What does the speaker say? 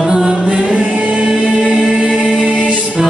Vorbești.